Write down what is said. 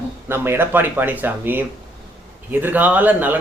நம்ம எடப்பாடி பழனிசாமி எதிர்கால நலன்.